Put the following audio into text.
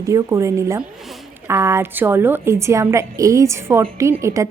Video করে নিলাম। আর চলো, এই যে আমরা H14 এটা।